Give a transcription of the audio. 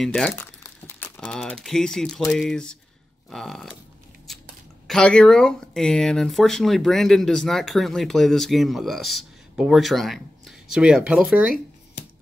Deck. Casey plays Kagero, and unfortunately Brandon does not currently play this game with us, but we're trying. So we have Petal Fairy.